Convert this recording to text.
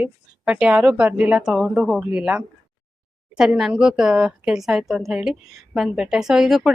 But ಯಾರೂ ಬರಲಿಲ್ಲ, ತೊಗೊಂಡು ಹೋಗಲಿಲ್ಲ. ಸರಿ, ನನಗೂ ಕೆಲಸ ಇತ್ತು ಅಂತ ಹೇಳಿ ಬಂದುಬಿಟ್ಟೆ. ಸೊ ಇದು ಕೂಡ.